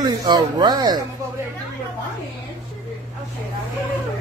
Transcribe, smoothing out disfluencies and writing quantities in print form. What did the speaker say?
A rat.